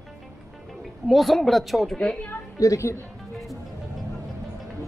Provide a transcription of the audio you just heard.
मौसम बड़ा अच्छा हो चुका है, ये देखिए।